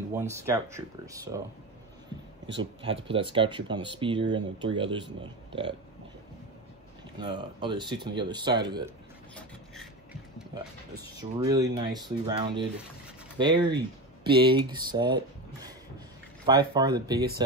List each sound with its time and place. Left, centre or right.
0.1 s speech: centre
2.6 s speech: centre
7.2 s speech: centre
11.1 s speech: centre